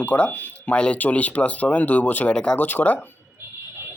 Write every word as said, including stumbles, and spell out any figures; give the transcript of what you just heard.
করা, মাইলেজ চল্লিশ প্লাস পাবেন, দুই বছর গাড়িটা কাগজ করা।